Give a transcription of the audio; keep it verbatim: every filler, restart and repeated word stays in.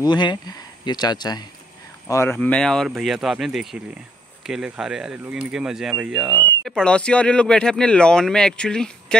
वो हैं, ये चाचा हैं, और मैं और भैया तो आपने देख ही लिए। केले खा रहे हैं यार ये लोग, इनके मजे हैं भैया। पड़ोसी और ये लोग बैठे अपने लॉन में। एक्चुअली क्या।